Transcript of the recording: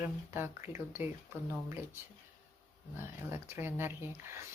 Так, люди економлять на електроенергії.